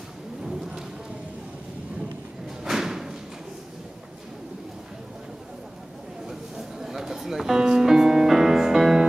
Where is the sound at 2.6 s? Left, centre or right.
Centre.